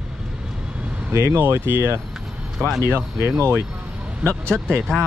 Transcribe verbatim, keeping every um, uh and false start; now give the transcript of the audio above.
Ghế ngồi thì các bạn nhìn đâu, ghế ngồi đậm chất thể thao.